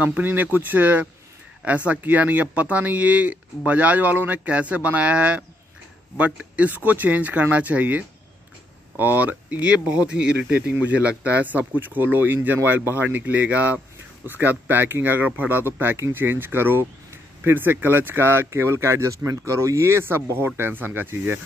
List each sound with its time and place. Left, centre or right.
0.0 s speech: right